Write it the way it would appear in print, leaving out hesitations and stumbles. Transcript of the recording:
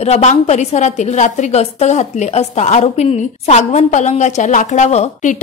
रबांग परिसरातील रात्री गस्त घातले असता आरोपींनी सागवन पलंगाच्या लाकडा व.